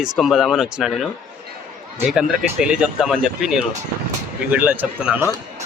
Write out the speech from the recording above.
తీసుకొని పోదామని వచ్చిన నేను. మీకందరికీ తెలియజెప్తామని చెప్పి నేను ఈ వీడియోలో చెప్తున్నాను.